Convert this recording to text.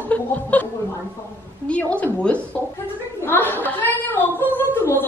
목 아파. 목을 많이 써가지고. 니 어제 뭐 했어? 헤드뱅킹. 아, 2NE1 콘서트.